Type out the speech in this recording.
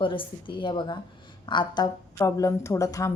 परिस्थिती. हे बघा, आता प्रॉब्लेम थोडं थांब.